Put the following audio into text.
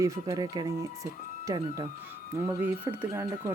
Beef കറിയൊക്കെ ആണെങ്കിൽ സെറ്റാണ് കേട്ടോ. നമ്മൾ ബീഫ് എടുത്തുകാണ്ട്.